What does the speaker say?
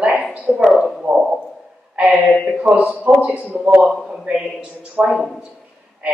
Left the world of law because politics and the law have become very intertwined.